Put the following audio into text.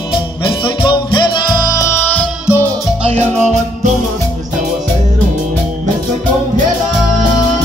Me estoy congelando. Ay, ya no aguanto más este aguacero. Me estoy congelando.